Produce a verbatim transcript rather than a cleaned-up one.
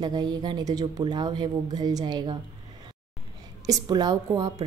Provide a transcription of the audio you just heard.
लगाइएगा, नहीं तो जो पुलाव है वो गल जाएगा। इस पुलाव को आप।